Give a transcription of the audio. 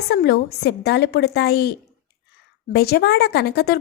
ఆకాశంలో శబ్దాలు పుడతాయి. బెజవాడ కనకదుర్గ.